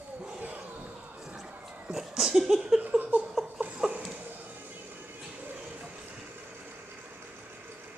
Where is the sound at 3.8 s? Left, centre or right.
Centre.